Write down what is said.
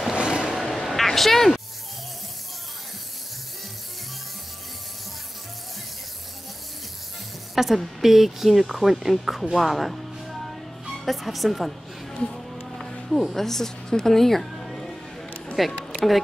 Action! That's a big unicorn and koala. Let's have some fun. Ooh, let's have some fun in here. Okay, I'm going to